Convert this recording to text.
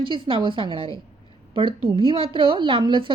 नावं सांगणार आहे, पण तुम्ही मात्र लांबलचक.